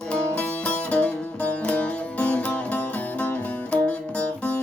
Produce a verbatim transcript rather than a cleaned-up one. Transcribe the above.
(no speech)